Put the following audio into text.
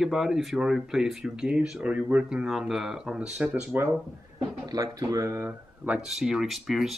About it, if you already play a few games or you're working on the set as well, I'd like to see your experience.